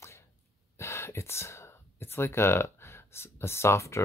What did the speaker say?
It's like a softer